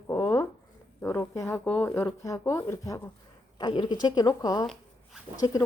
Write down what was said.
요렇게 하고 요렇게 하고 이렇게 하고 딱 이렇게 제껴 놓고.